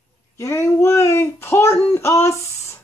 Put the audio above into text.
Yang Wang, pardon us.